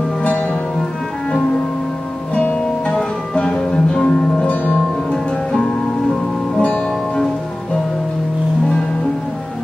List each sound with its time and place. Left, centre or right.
2.5 s music: left; by 4.3 s centre
4.4 s music: left
5.1 s music: centre